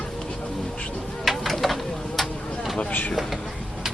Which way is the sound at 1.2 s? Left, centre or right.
Centre.